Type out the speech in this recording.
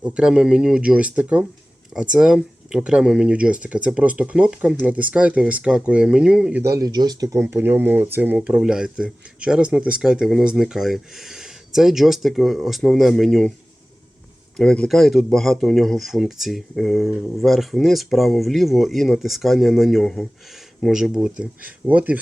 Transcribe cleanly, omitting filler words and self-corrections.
Окреме меню джойстика, а це окреме меню джойстика. Це просто кнопка, натискаєте, вискакує меню і далі джойстиком по ньому цим управляєте. Ще раз натискаєте, воно зникає. Цей джойстик, основне меню викликає, тут багато у нього функцій. Вверх-вниз, вправо-вліво і натискання на нього може бути. От і.